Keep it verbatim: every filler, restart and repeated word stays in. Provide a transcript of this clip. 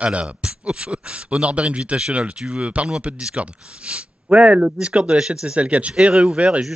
À la, au Norbert Invitational. Tu veux, parle-nous un peu de Discord. Ouais, le Discord de la chaîne C C L Catch est réouvert et juste.